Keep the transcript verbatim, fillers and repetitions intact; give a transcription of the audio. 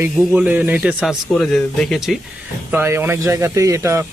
গুগলে নেটে সার্চ করে দেখেছি, প্রায় অনেক জায়গাতেই এটা।